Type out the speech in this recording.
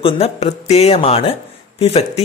പ്രത്യയമാണ് വിഭക്തി.